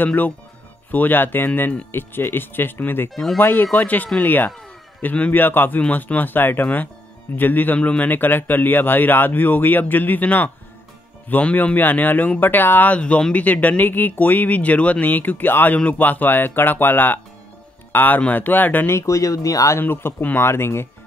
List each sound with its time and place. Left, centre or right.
0.0 s speech: left
5.8 s speech: left
12.9 s speech: left
18.9 s speech: left
19.8 s speech: left